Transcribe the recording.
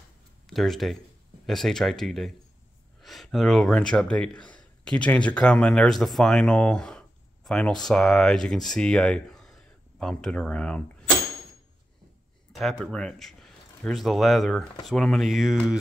Thursday, SHIT day. Another little wrench update. Keychains are coming. There's the final size. You can see I bumped it around. Tappet wrench. Here's the leather. That's what I'm going to use.